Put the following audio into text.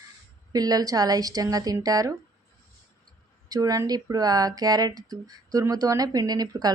పిల్లలు చాలా ఇష్టంగా తింటారు. చూడండి, ఇప్పుడు ఆ క్యారెట్ తురుముతోనే పిండిని ఇప్పుడు.